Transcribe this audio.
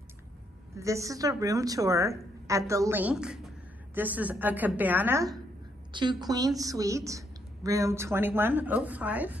This is a room tour at the LINQ. This is a cabana, 2 queen suite, room 2105.